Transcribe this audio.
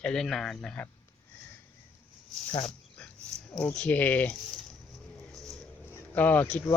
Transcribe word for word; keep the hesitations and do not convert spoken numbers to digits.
ใช้ได้นานนะครับ ครับ โอเค ก็คิดว่า